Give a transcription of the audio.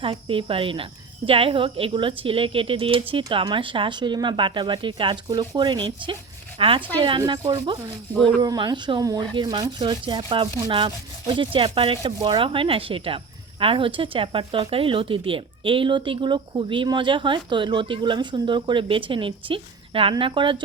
থাকতেই পারি না। যাই হোক, এগুলো ছিলে কেটে দিয়েছি। তো আমার শাশুড়ি মা বাটাবাটির কাজগুলো করে নিচ্ছে। আজকে রান্না করব গরুর মাংস, মুরগির মাংস, চ্যাপা ভুনা, ওই যে চ্যাপার একটা বড়া হয় না সেটা, আর হচ্ছে চ্যাপার তরকারি লতি দিয়ে। এই লতিগুলো খুবই মজা হয়। তো লতিগুলো আমি সুন্দর করে বেছে নিচ্ছি রান্না করার।